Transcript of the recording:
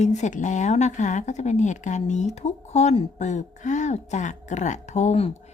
เสร็จแล้วนะคะ ก็จะเป็นเหตุการณ์นี้ทุกคนเปิบข้าวจากกระทง